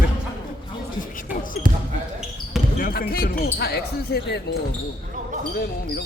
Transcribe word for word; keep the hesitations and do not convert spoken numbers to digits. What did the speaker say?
다 대학생처럼. 케이포 다 X세대 뭐, 뭐 노래 모음 이런.